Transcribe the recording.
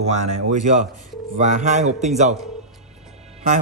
Hòa này, ok chưa? Và hai hộp tinh dầu. Hai.